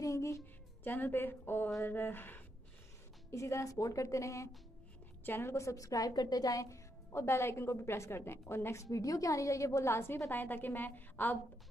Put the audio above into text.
रहेंगी चैनल पे और इसी तरह सपोर्ट करते रहें, चैनल को सब्सक्राइब करते जाएं और बेल आइकन को भी प्रेस कर दें। और नेक्स्ट वीडियो क्या आनी चाहिए वो लाजमी बताएं ताकि मैं अब।